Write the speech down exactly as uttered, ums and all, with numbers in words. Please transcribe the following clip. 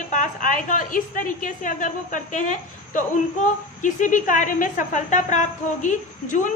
पास आएगा और इस तरीके से अगर वो करते हैं तो उनको किसी भी कार्य में सफलता प्राप्त होगी। जून।